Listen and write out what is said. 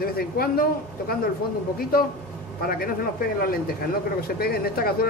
De vez en cuando, tocando el fondo un poquito, para que no se nos peguen las lentejas. No creo que se peguen. En esta cazuela.